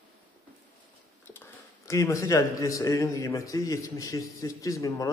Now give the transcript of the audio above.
Qiyməti gəldikdə isə evin qiyməti 78 min manat.